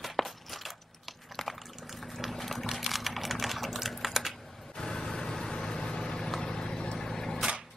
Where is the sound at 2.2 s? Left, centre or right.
Centre.